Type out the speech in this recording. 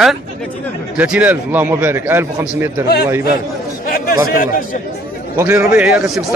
30000، اللهم بارك. 1500 درهم، الله يبارك، بارك الله. واكلين الربيع ياك السي.